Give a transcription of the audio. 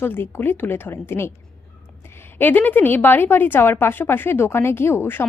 দিকগুলি তুলে ধরেন তিনি। এদিনে তিনি বাড়ি বাড়ি যাওয়ার পাশাপাশি দোকানে গিয়েও।